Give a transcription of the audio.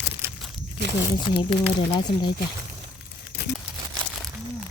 เดี๋ยวจะให้เบิ่งว่าได้หลายส่ำใดจ้ะ